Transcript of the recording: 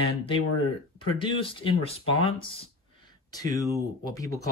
And they were produced in response to what people call